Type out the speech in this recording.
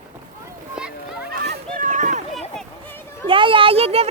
Ja, ja, hjir.